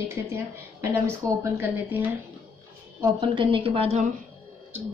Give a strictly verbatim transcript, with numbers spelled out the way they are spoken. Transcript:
देख लेते हैं। पहले हम इसको ओपन कर लेते हैं। ओपन करने के बाद हम।